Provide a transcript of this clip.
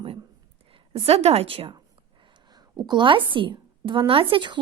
Задача. У класі 12